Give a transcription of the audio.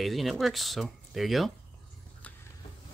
And it works, so there you go.